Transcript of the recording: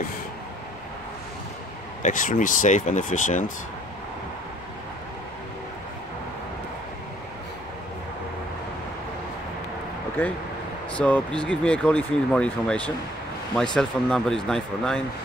Extremely safe and efficient. Okay, so please give me a call if you need more information. My cell phone number is 949.